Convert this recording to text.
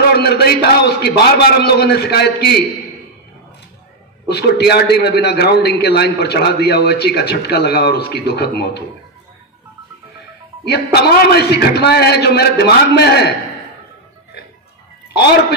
और निर्दयी था, उसकी बार बार हम लोगों ने शिकायत की, उसको टीआरडी में बिना ग्राउंडिंग के लाइन पर चढ़ा दिया, ओएचई का झटका लगा और उसकी दुखद मौत हो गई। ये तमाम ऐसी घटनाएं हैं जो मेरे दिमाग में हैं। और।